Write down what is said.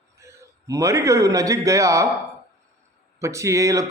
મરી ગયું. નજીક ગયા પછી એ લોકો.